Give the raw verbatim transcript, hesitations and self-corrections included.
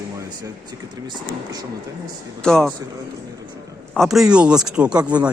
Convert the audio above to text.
Займаюся. Я тільки три місяці тому прийшов на теніс і от Так. зараз граю турніри вже. Так. А привел вас кто? Как вы начали?